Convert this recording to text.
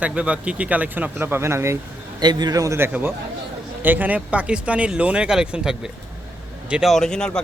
থাকবে বা কী কী কালেকশন আপনারা পাবেন আমি এই ভিডিওটার মধ্যে দেখাবো। এখানে পাকিস্তানি লোনের কালেকশন থাকবে, যেটা অরিজিনাল।